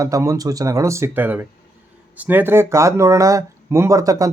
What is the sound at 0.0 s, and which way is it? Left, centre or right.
Speech, right.